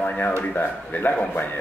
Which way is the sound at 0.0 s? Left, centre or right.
Left.